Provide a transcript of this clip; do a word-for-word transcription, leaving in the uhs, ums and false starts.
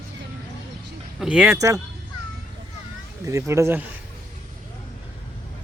ये चल दीदी, पुढे चल.